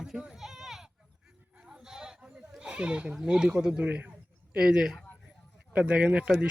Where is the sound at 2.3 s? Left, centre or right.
Centre.